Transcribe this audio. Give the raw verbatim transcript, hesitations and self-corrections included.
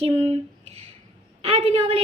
അത് നോവൽ.